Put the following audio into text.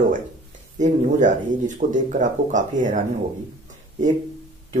एक न्यूज आ रही है जिसको देखकर आपको काफ़ी हैरानी होगी। एक।